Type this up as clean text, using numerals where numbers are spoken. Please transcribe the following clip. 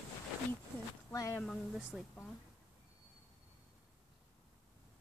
You can play among the sleep on.